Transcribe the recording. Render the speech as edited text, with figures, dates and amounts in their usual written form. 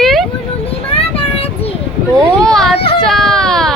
ও আচ্ছা।